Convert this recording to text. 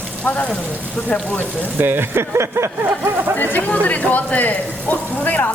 화장이라고요? 저 잘 모르겠어요. 네. 제 친구들이 저한테 동생이랑.